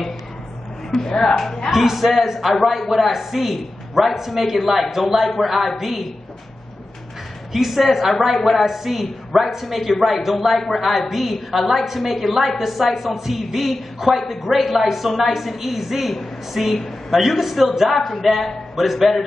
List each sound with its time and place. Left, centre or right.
0.9 s speech: centre
1.7 s a woman's voice: centre
7.5 s a woman's voice: centre